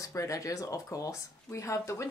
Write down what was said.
Sprayed edges, of course. We have the